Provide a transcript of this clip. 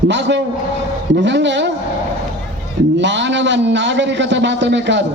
మాకు నిజంగా మానవ నాగరికత మాత్రమే కాదు.